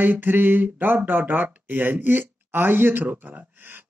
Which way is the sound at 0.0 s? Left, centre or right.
Right.